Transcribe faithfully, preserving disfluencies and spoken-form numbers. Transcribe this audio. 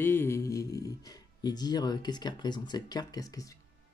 Et, et dire euh, qu'est-ce qu'elle représente cette carte, qu'est-ce que